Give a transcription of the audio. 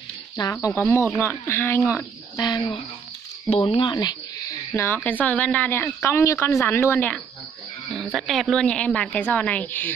Đó, còn có một ngọn, hai ngọn, ba ngọn, bốn ngọn này. Đó, cái giò Vanda đấy ạ, cong như con rắn luôn đấy ạ. Đó, rất đẹp luôn nhà em bán cái giò này.